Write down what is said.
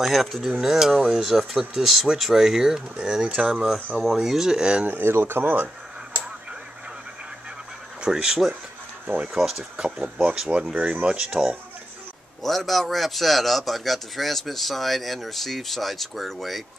I have to do now is flip this switch right here anytime I want to use it, and it'll come on. Pretty slick. It only cost a couple of bucks, wasn't very much at all. Well, that about wraps that up. I've got the transmit side and the receive side squared away.